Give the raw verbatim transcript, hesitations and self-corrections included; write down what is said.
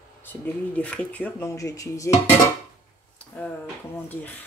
C'est de l'huile de friture, donc j'ai utilisé, euh, comment dire,